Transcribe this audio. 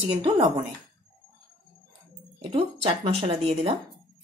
কিন্তু লবণে। একটু চাট মশলা দিয়ে দিলাম।